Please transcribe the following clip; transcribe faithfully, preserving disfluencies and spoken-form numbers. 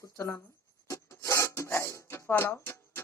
కూర్చున్నాను. তাই ফলাও।